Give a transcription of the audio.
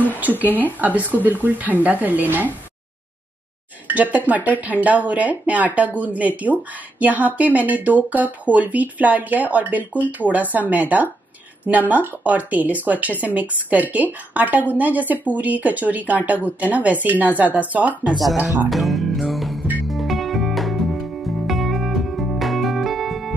सूख चुके हैं, अब इसको बिल्कुल ठंडा कर लेना है। जब तक मटर ठंडा हो रहा है मैं आटा गूंद लेती हूँ। यहाँ पे मैंने 2 cup whole wheat flour लिया है और बिल्कुल थोड़ा सा मैदा, नमक और तेल। इसको अच्छे से मिक्स करके आटा गूंदना है, जैसे पूरी कचौरी का आटा गूंदते हैं ना वैसे ही, ना ज़्यादा सॉफ्ट ना ज़्यादा हार्ड।